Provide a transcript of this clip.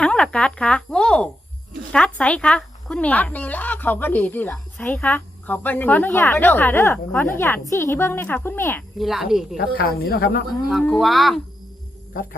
ยังล่ะกัดคะ งู กัดไสคะคุณแม่ กัดนี่ละเขาไปนี่ที่ล่ะ ไสคะ เขาไปนี่ ขออนุญาตเด้อค่ะเด้อขออนุญาตชี้ให้เบิ่งเลยค่ะ คุณแม่ นี่ละนี่ กัดคางนี้เนาะครับเนาะ ทางขวา กัด